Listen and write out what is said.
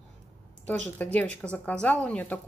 Тоже эта девочка заказала, у нее такой.